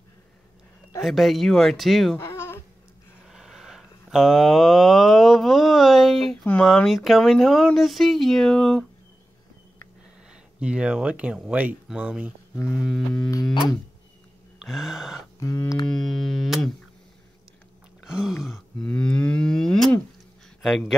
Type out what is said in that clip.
I bet you are too. Oh boy, Mommy's coming home to see you. Yeah, I can't wait, Mommy. Mm. Mm. Mm. I